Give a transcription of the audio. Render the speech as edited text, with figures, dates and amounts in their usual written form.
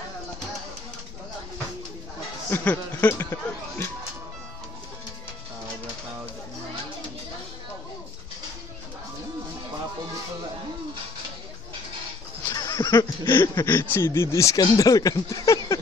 Tawag na tawag. Papogi pala. Si Didi Iskandal kan.